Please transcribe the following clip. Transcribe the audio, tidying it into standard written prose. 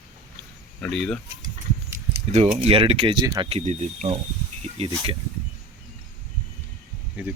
ನೋಡಿ, ಇದು 2 kg ಹಾಕಿದ್ದಿದ್ದು ನಾವು ಇದಕ್ಕೆ. ಇದು.